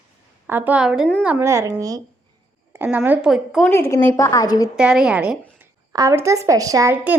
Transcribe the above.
അപ്പോൾ അവിടെ നിന്ന് നമ്മൾ ഇറങ്ങി നമ്മൾ പോയിക്കൊണ്ടിരിക്കുന്നത് ഇപ്പോൾ അരുവിത്തറയാണ്. അവിടുത്തെ സ്പെഷ്യാലിറ്റി.